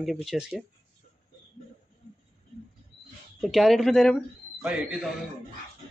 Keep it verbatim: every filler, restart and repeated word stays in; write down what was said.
के पीछे इसके। तो क्या रेट में दे रहे हैं? भाई? Eighty thousand.